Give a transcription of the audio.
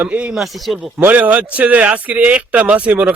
এই মাছই চলবো। মনে হচ্ছে যে আজকের একটা মাছই মনে।